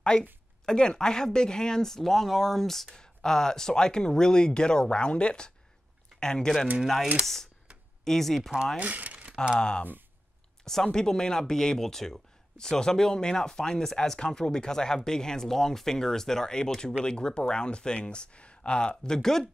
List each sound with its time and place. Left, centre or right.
0.0 s speech: left
8.0 s speech: centre
8.4 s speech: centre
8.7 s speech: right
9.6 s speech: left